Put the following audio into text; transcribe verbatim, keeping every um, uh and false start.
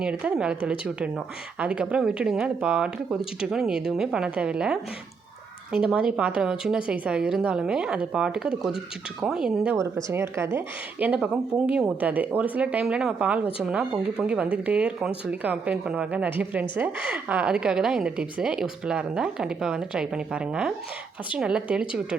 எடுத்து அது மேலே தெளித்து விட்டுடணும். அதுக்கப்புறம் விட்டுடுங்க, அது பாட்டுக்கு கொதிச்சுட்ருக்கோம். நீங்கள் எதுவுமே பண்ண தேவையில்லை. இந்த மாதிரி பாத்திரம் சின்ன சைஸாக இருந்தாலுமே அது பாட்டுக்கு அது கொதிச்சிட்ருக்கோம், எந்த ஒரு பிரச்சனையும் இருக்காது. எந்த பக்கம் பொங்கியும் ஊற்றாது. ஒரு சில டைமில் நம்ம பால் வச்சோம்னா பொங்கி பொங்கி வந்துக்கிட்டே இருக்கும்னு சொல்லி கம்ப்ளைண்ட் பண்ணுவாங்க நிறைய ஃப்ரெண்ட்ஸு. அதுக்காக தான் இந்த டிப்ஸு. யூஸ்ஃபுல்லாக இருந்தால் கண்டிப்பாக வந்து ட்ரை பண்ணி பாருங்கள். ஃபஸ்ட்டு நல்லா தெளித்து விட்டு.